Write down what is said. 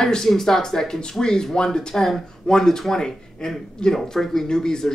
You're seeing stocks that can squeeze 1 to 10, 1 to 20. And, you know, frankly, newbies, there's